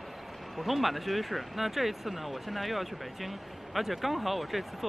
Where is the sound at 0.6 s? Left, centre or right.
Centre.